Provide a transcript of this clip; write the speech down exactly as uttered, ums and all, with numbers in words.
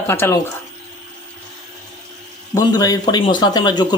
কাঁচা লঙ্কা। বন্ধুরা, এরপর এই মশলাতে আমরা যোগ করব।